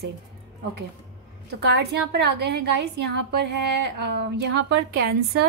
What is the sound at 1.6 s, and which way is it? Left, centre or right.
A woman's voice, right.